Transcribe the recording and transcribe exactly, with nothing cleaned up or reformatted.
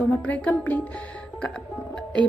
আমার প্রায় কমপ্লিট। এই।